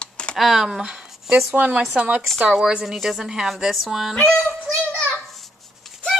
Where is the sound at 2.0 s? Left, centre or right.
Right.